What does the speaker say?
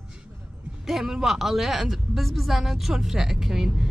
دایمن وا ئەڵێ بەس بزانن چۆن فرە ئەکەوین.